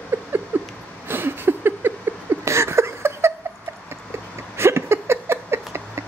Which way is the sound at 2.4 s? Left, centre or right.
Right.